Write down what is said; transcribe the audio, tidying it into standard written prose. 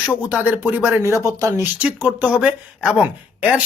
ও তাদের পরিবারের নিরাপত্তা নিশ্চিত করতে হবে এবং এর।